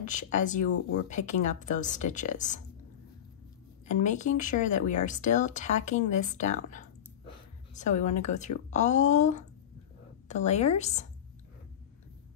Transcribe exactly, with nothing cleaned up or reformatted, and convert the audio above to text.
As you were picking up those stitches, and making sure that we are still tacking this down. So we want to go through all the layers.